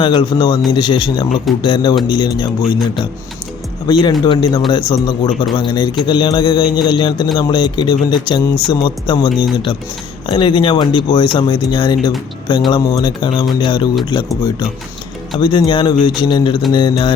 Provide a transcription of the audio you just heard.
ഗൾഫിൽ നിന്ന് വന്നതിന് ശേഷം നമ്മളെ കൂട്ടുകാരന്റെ വണ്ടിയിലാണ് ഞാൻ പോയിന്ന് കേട്ടോ. അപ്പോൾ ഈ രണ്ട് വണ്ടി നമ്മുടെ സ്വന്തം കൂടെ പറമ്പ്. അങ്ങനെ എനിക്ക് കല്യാണമൊക്കെ കഴിഞ്ഞ് കല്യാണത്തിന് നമ്മുടെ AKDFന്റെ ചങ്സ് മൊത്തം വന്നിരുന്നു കേട്ടോ. അങ്ങനെയൊക്കെ ഞാൻ വണ്ടി പോയ സമയത്ത് ഞാൻ എന്റെ പെങ്ങളെ മോനെ കാണാൻ വേണ്ടി ആ ഒരു വീട്ടിലൊക്കെ പോയിട്ടോ. അപ്പോൾ ഇത് ഞാൻ ഉപയോഗിച്ചിരുന്ന എന്റെ അടുത്ത്.